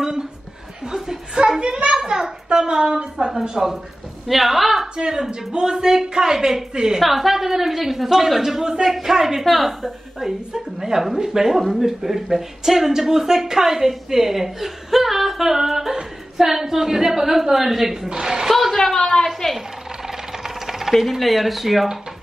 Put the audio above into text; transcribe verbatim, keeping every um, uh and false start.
Saçını nasıl? Tamam, ispatlamış olduk. Ya. Challenge'ı Buse kaybetti. Tamam, sen kazanabilecek misin? Son tur. Challenge'ı Buse kaybetti. Tamam. Ay sakın ha yavrum, ürkme yavrum, ürkme ürkme. Challenge'ı Buse kaybetti. Sen son kez yap bakalım, kazanabilecek misin? Son tura bağlı her şey. Benimle yarışıyor.